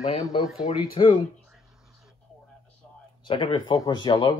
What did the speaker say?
Lambo 42. Is that gonna be full course yellow?